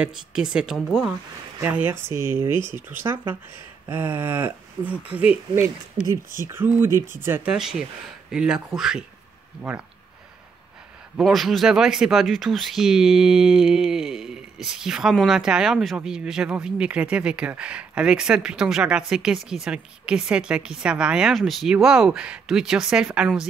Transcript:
La petite caissette en bois, hein. Derrière, c'est, oui, c'est tout simple, hein. Vous pouvez mettre des petits clous, des petites attaches et l'accrocher. Voilà. Bon, je vous avouerai que c'est pas du tout ce qui fera mon intérieur, mais j'avais envie de m'éclater avec ça depuis le temps que je regarde ces caissettes là qui servent à rien. Je me suis dit, waouh, do it yourself, allons-y.